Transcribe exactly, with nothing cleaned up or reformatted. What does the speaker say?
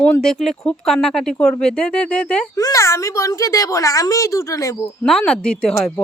বোন দেখলে খুব কান্নাকাটি করবে, দে দে দে দে। না, আমি বোনকে দেবো না, আমি দুটো নেব। না না, দিতে হয়।